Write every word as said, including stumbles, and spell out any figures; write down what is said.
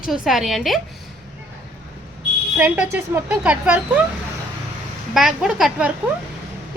చూసారి అండి. ఫ్రంట్ వచ్చేసి మొత్తం cut work, back కూడా కట్ వర్క్.